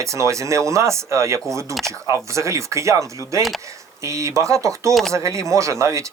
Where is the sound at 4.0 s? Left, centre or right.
Right.